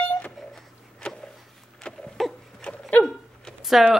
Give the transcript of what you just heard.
So